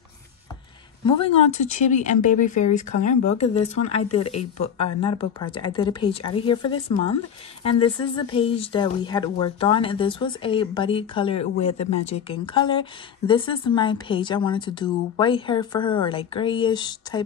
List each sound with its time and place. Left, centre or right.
1.0 s speech: centre